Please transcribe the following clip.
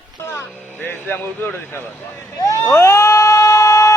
ও।